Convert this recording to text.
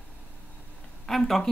I am talking.